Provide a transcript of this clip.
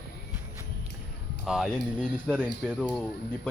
Ayan, nilinis na rin pero hindi pa.